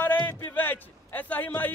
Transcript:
Hein, pivete? Essa rima aí.